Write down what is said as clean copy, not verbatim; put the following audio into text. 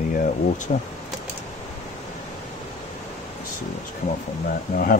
The water. Let's see what's come off on that. Now I have